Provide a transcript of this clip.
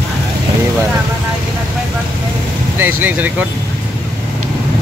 Ay, ba? Isling sa likod.